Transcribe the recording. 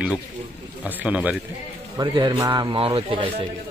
লোক আসলো না বাড়িতে? বাড়িতে হের মা মামার বাড়ি থেকে আইসে।